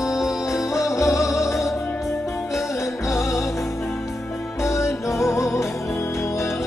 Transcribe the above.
And up I know.